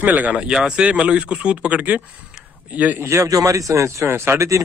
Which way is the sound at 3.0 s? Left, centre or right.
Right.